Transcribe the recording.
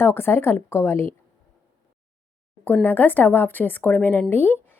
ఒకసారి కలుపుకోవాలి. కలుపుకున్నాక స్టవ్ ఆఫ్ చేసుకోవడమేనండి.